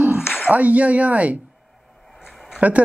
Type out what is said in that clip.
Ай-яй-яй! Это